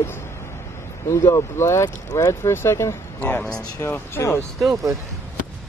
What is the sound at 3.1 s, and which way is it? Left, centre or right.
Speech, left.